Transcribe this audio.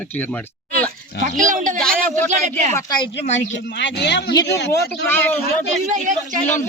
Clear ಮಾಡಿ. ಇದು road.